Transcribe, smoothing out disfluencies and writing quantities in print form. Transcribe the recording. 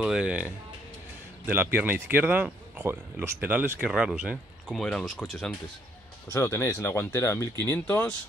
De la pierna izquierda. Joder, los pedales qué raros, ¿eh? Cómo eran los coches antes. Pues ahí lo tenéis, en la guantera 1500.